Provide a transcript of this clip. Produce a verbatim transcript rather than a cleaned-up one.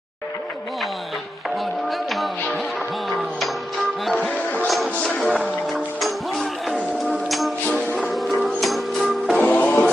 Worldwide on Etihad dot com. And here.